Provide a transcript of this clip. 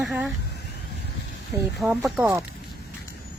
นะคะ นี่พร้อมประกอบ